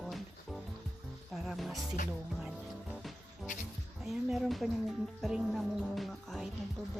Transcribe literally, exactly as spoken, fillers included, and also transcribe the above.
Para masilungan. Ayan, meron pa, pa rin namumunga kahit nagbaba.